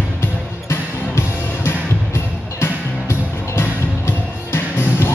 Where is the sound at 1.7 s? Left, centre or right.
Left.